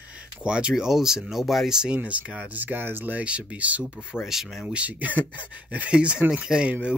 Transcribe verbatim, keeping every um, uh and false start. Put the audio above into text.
Qadree Ollison, nobody's seen this guy. This guy's legs should be super fresh, man. We should, if he's in the game, it